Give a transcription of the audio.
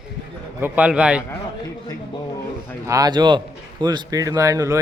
ગોપાલભાઈ, હા, જો ફૂલ સ્પીડમાં એનું લોહી.